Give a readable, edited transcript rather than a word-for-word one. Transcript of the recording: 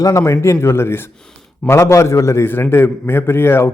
எல்லாம் நம்ம Indian jewelleries, Malabar jewelleries ரெண்டு மிகப்பெரிய.